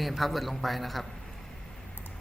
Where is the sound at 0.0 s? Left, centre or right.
Centre.